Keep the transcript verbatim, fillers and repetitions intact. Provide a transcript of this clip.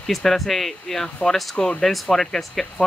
किस तरह से फॉरेस्ट को डेंस फॉरेस्ट कैसे।